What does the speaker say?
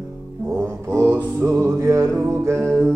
Um poço de arrogância.